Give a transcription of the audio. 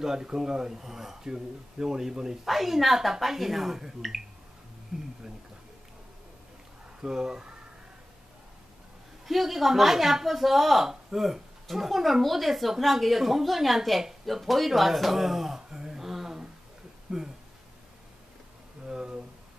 아주 건강하게 지금 병원에 입원해 있어. 빨리 나왔다, 빨리 나와. 그러니까 그 기혁이가 많이 아파서 출근을 못했어. 그런 게 동선이한테 여 보이러 왔어. 아, 어. 네. 어,